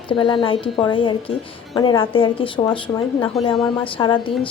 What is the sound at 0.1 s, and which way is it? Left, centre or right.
A woman's voice, centre.